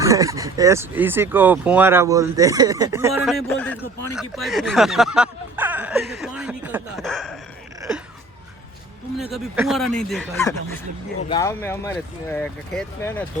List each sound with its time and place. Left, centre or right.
0.0 s speech: centre
7.8 s a sound: centre
9.3 s speech: centre